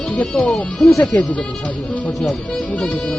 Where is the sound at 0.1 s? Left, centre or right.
Left.